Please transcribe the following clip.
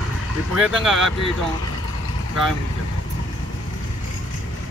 విపరీతంగా ఆపేయటం ప్రారంభించారు.